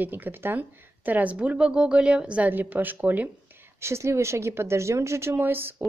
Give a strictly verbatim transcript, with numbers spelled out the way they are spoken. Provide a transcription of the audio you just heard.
Капитан», «Тарас Бульба» Гоголя, «Задли по школе», «Счастливые шаги под дождем» Джоджо Мойес.